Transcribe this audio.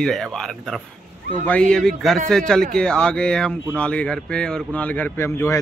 रहे बाहर की तरफ। तो भाई अभी घर से चल के आ गए हम कुणाल के घर पे, और कुणाल के घर पे हम जो है।